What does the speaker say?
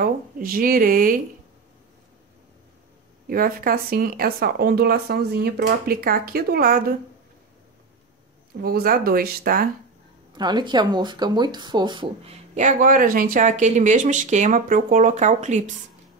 Girei. E vai ficar assim essa ondulaçãozinha pra eu aplicar aqui do lado. Vou usar dois, tá? Olha que amor, fica muito fofo. E agora, gente, é aquele mesmo esquema pra eu colocar o clips.